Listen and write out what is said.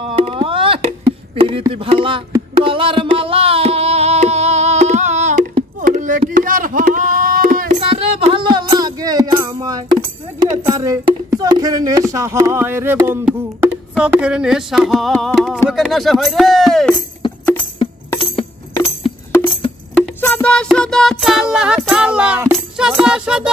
পিরিতি ভালা গলার মালা পরলে কি আর হয়, তারে ভালো লাগে আমায় দেখলে তারে চোখের নেশা হয় রে বন্ধু, চোখের নেশা হয়, চোখের নেশা হয় রে। সাদা সাদা কালা কালা, সাদা সাদা।